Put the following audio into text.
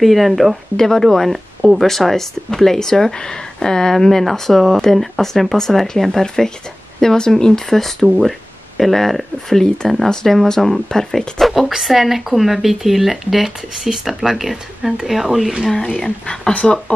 Blir den då. Det var då en oversized blazer. Men alltså den passar verkligen perfekt. Den var som inte för stor eller för liten. Alltså den var som perfekt. Och sen kommer vi till det sista plagget. Vänta, jag oljar den här igen. Alltså.